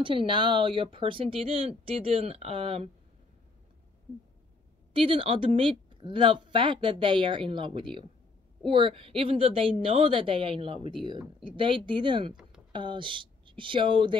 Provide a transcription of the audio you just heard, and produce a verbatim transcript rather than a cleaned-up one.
Until now, your person didn't didn't um didn't admit the fact that they are in love with you, or even though they know that they are in love with you, they didn't uh, sh- show.